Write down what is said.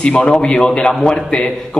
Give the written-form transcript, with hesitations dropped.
Novio de la muerte.